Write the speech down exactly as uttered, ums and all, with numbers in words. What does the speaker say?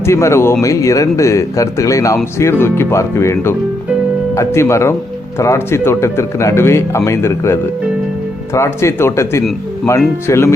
அத்திமர உவமையில் இரண்டு கருத்துக்களை நாம் சீர்தூக்கி பார்க்க வேண்டும். அத்திமரம் திராட்சை தோட்டத்திற்கு நடுவே அமைந்திருக்கிறது. திராட்சை தோட்டத்தின் மண் செழுமை.